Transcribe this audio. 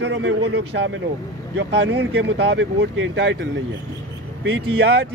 में वो लोग शामिल हो जो कानून के मुताबिक वोट के इंटाइटल नहीं है। PTI।